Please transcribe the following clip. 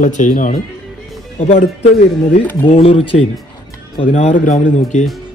ചെയിനാണ്. അപ്പോൾ അടുത്ത് വരുന്നത് ബോളൂർ ചെയിൻ 16 ഗ്രാമിൽ നോക്കിയേ.